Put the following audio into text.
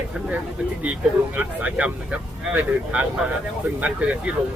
ท่านอธิบดีกรมโรงงานอุตสาหกรรมนะครับได้เดินทางมาซึ่งนัดเจอกันที่โรง